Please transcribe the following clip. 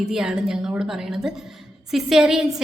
രീതിയാണ് ഞങ്ങളോട് പറയണത്. സിസേറിയൻ.